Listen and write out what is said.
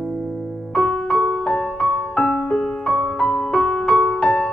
(no speech)